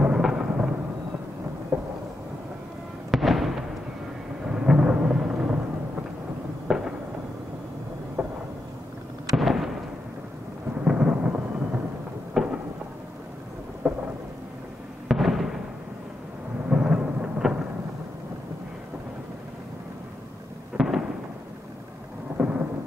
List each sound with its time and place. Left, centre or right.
0.0 s a sound: centre
1.7 s thunder: right
3.1 s fireworks: centre
4.5 s thunder: centre
6.7 s fireworks: centre
8.2 s a sound: right
9.3 s fireworks: centre
11.0 s thunder: centre
12.4 s thunder: centre
13.8 s thunder: centre
15.0 s fireworks: centre
16.6 s thunder: centre
20.7 s fireworks: centre
22.4 s thunder: right